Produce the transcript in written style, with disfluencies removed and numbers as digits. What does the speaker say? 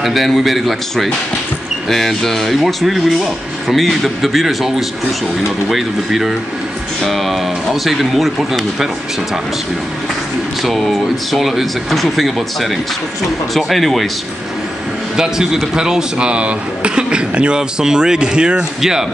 And then we made it like straight, and it works really, really well. For me, the beater is always crucial. You know, the weight of the beater. I would say even more important than the pedal sometimes. You know, so it's a crucial thing about settings. So, anyways, that's it with the pedals. And you have some rig here. Yeah.